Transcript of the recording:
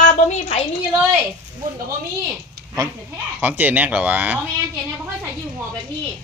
บ่มีไผมีเลย บุญก็บ่มี ของ แท้ ของเจแน็กเหรอวะ บ่แม่น เจแน็กบ่เคยใส่ยี่ห้อแบบนี้